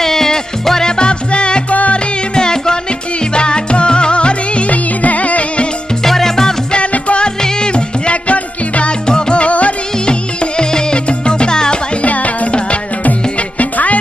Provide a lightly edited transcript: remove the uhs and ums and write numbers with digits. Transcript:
ওরে বাপসে করিম এখন কিবা করি রে, ওরে বাপসেন করিম এখন কিবা করি রে, নৌকা বাইয়া যায় রে। হায়।